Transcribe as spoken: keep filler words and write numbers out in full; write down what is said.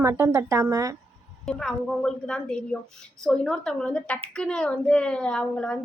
மட்டம் தட்டாமல். அவங்கவுங்களுக்கு தான் தெரியும். ஸோ இன்னொருத்தவங்களை வந்து டக்குன்னு வந்து அவங்கள வந்து.